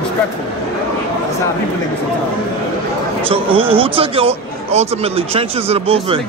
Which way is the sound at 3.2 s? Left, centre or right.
Centre.